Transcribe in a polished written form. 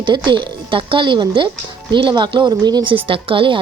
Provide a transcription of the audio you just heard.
தக்காளி வந்து நீல வாக்கில் ஒரு மீடியம் சைஸ் தக்காளி.